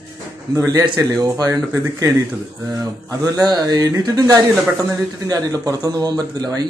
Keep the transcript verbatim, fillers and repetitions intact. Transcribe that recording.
ഇന്ന് വെള്ളിയാഴ്ചയല്ലേ, ഓഫായതുകൊണ്ട് പെതുക്കെ എണീറ്റത്. അതുമല്ല, എണീറ്റിട്ടും കാര്യമില്ല, പെട്ടെന്ന് എണീറ്റിട്ടും കാര്യമില്ല, പുറത്തൊന്നും പോകാൻ പറ്റത്തില്ല.